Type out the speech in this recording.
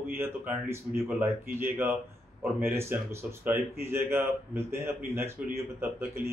गई है तो काइंडली इस वीडियो को लाइक कीजिएगा और मेरे इस चैनल को सब्सक्राइब कीजिएगा। मिलते हैं अपनी नेक्स्ट वीडियो पे, तब तक के लिए।